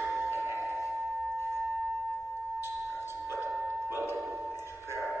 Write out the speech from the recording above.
What to do? Yeah.